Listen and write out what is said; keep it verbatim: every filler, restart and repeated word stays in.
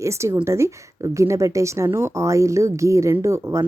టేస్టీగా ఉంటుంది. గిన్నె పెట్టేసినాను, ఆయిల్ గీ రెండు వన్.